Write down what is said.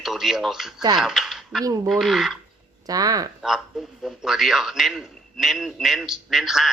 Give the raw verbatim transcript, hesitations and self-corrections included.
ตัวเดียว จ้ะ ครับ วิ่งบน จ้า ครับวิ่งบนตัวเดียว เน้น เน้น เน้น เน้นห้า